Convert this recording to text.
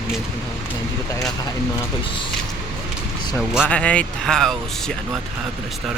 Nandito tayo kakain, mga kuys. Sa White House. Yan, White House Restaurant.